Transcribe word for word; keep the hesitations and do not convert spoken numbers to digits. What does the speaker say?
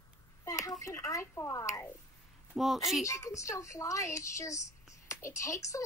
But how can I fly? I Well, she... mean, she can still fly. It's just, it takes a